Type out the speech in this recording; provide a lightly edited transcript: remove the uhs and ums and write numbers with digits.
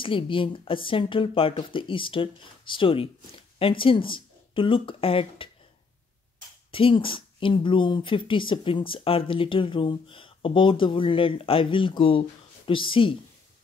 Being a central part of the Easter story. And since to look at things in bloom, 50 springs are the little room about the woodland I will go to see.